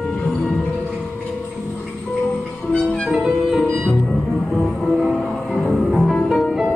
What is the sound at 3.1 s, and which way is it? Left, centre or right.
Music, centre.